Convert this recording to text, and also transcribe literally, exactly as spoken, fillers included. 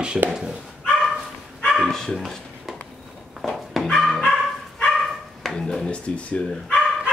Patience, uh, patience in, uh, in the anesthesia.